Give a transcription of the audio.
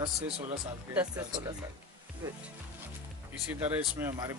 10 से 16 साल के। 10 से 16 साल, गुड। इसी तरह इसमें हमारे।